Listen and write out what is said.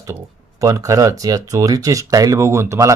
पण खरंच या चोरीची स्टाईल बघून तुम्हाला.